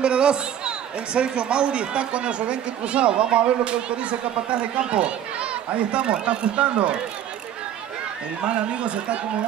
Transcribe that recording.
Número 2, el Sergio Mauri está con el rebenque cruzado. Vamos a ver lo que autoriza el capataz de campo. Ahí estamos, está ajustando. El mal amigo se está acomodando.